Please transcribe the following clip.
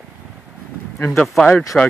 And the fire truck.